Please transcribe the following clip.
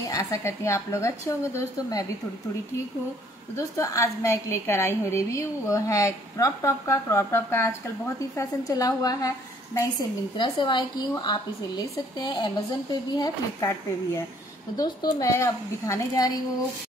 आशा करती हूँ आप लोग अच्छे होंगे। दोस्तों मैं भी थोड़ी थोड़ी ठीक हूँ। तो दोस्तों आज मैं एक लेकर आई हूँ रिव्यू, वो है क्रॉप टॉप का। क्रॉप टॉप का आजकल बहुत ही फैशन चला हुआ है। मैं इसे मिंत्रा से बाय की हूँ, आप इसे ले सकते हैं, अमेजन पे भी है, फ्लिपकार्ट पे भी है। तो दोस्तों मैं अब दिखाने जा रही हूँ।